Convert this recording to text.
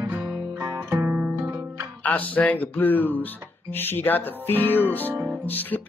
I sang the blues, she got the feels, slipped.